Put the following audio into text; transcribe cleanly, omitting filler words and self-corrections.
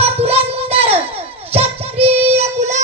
Purandar Kshatriya.